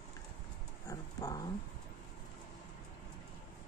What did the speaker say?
4.